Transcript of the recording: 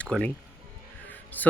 కొని. సో.